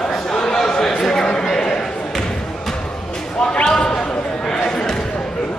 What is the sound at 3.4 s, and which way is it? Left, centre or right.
Basketball bounce, left.